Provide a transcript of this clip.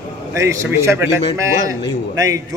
नहीं, समीक्षा बैठक में नहीं हुआ। नहीं, जो।